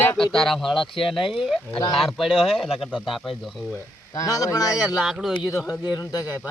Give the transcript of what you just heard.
તારા હળક છે નહીં, આ ઠાર પડ્યો હે એના કરતા તાપે જો. ના ના, પણ આ યાર લાકડું હજુ તો હગેરું તો કઈ.